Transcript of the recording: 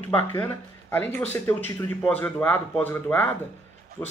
Bacana. Além de você ter o título de pós-graduado, pós-graduada,